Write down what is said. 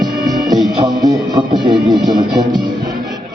এই ছন্দে প্রত্যেকে এগিয়ে চলেছেন।